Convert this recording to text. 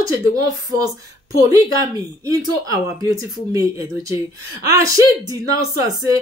Edochie dey wan force polygamy into our beautiful May Edochie, and she denounce am say.